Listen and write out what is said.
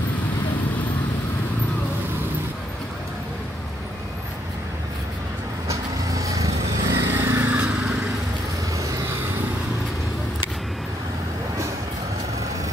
(no speech)